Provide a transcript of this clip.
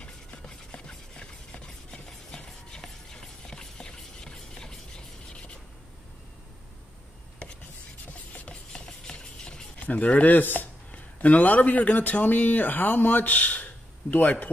And there it is. And a lot of you are going to tell me, how much do I pour?